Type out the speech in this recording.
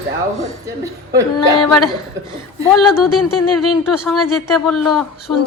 না, এবারে বললো দুদিন তিন দিন রিন্টুর সঙ্গে যেতে বললো, শুনছি।